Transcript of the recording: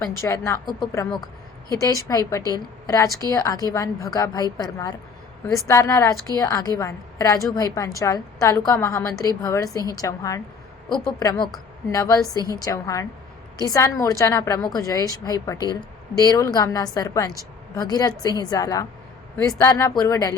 પંચાયતના ઉપપ્રમુખ હિતેશભાઈ પટેલ, રાજકીય આગેવાન ભગાભાઈ પરમાર, વિસ્તારના રાજકીય આગેવાન રાજુભાઈ પંચાલ, તાલુકા મહામંત્રી ભવરસિંહ ચૌહાણ, ઉપપ્રમુખ નવલસિંહ ચૌહાણ, કિસાન મોરચાના પ્રમુખ જયેશભાઈ પટેલ, દેરોલ ગામના સરપંચ ભગીરથસિંહ ઝાલા, વિસ્તારના પૂર્વ.